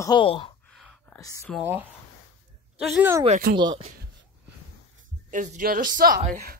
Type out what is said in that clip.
Hole. That's small. There's another way I can look. Is the other side.